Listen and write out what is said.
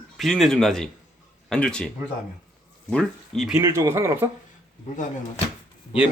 비린내 좀 나지? 안 좋지? 물 닿으면. 물? 이 비늘 쪽은 상관없어? 물 닿으면은. 얘.